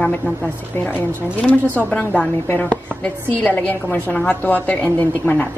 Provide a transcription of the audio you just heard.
Gamit ng plastic. Pero ayan siya. Hindi naman siya sobrang dami. Pero let's see. Lalagyan ko muna siya ng hot water and then tikman natin.